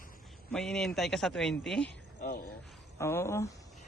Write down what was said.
May inintay ka sa 20? Oo. Oo.